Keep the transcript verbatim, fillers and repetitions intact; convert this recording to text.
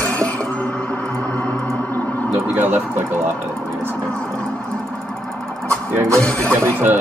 Nope, you gotta left click a lot. I think that's okay. You gotta left click every time.